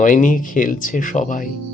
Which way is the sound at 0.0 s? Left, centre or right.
Centre.